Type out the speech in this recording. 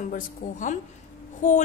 Numbers को हम whole.